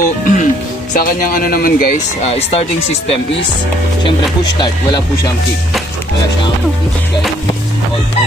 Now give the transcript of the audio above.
Sa kanyang ano naman guys, starting system is syempre push start, wala po siyang kick. Wala siyang kick gaya ng old.